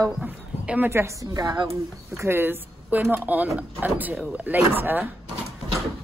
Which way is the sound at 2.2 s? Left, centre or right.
Right.